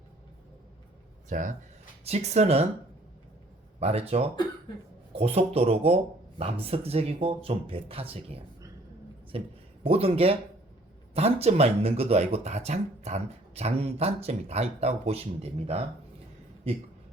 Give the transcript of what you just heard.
자, 직선은 말했죠. 고속도로고 남성적이고 좀 배타적이에요. 선생님, 모든 게 단점만 있는 것도 아니고 다 장단점이 다 있다고 보시면 됩니다. 이